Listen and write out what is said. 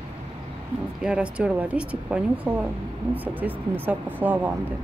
Вот, я растерла листик, понюхала, ну, соответственно, запах лаванды.